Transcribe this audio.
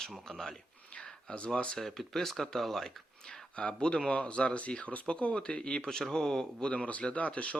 Нашому каналі. З вас підписка та лайк. Будемо зараз їх розпаковувати і почергово будемо розглядати, що